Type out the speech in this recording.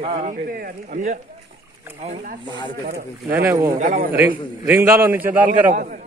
नहीं, नहीं, वो रिंग डालो, नीचे डाल के रखो।